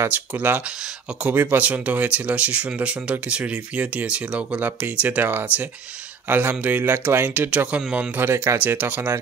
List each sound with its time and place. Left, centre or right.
0.1 s speech: right
6.8 s speech: right
7.2 s speech: centre